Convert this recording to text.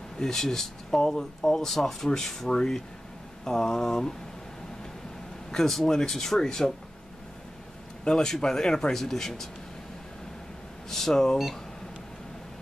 It's just all the software is free, because Linux is free. So unless you buy the enterprise editions. So.